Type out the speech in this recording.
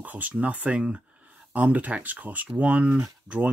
Cost nothing. Armed attacks cost 1. Drawing.